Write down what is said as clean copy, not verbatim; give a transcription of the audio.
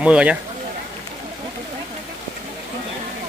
Mưa nhá.